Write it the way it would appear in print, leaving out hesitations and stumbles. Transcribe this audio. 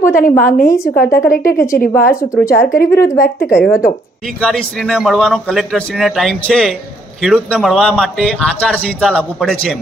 પોતાની માંગ નહીં સ્વીકારતા કલેક્ટર કચેરી બહાર સૂત્રોચ્ચાર કરી વિરોધ વ્યક્ત કર્યો હતો. અધિકારીશ્રીને મળવાનો કલેક્ટરશ્રીને ટાઈમ છે, ખેડૂતને મળવા માટે આચારસંહિતા લાગુ પડે છે.